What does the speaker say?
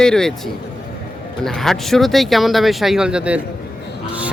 রয়েছি, মানে হাট শুরুতেই কেমন দামে শাহিওয়াল জাতের।